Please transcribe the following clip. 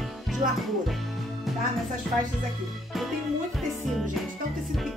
de largura, tá? Nessas faixas aqui. Eu tenho muito tecido, gente. Então, tecido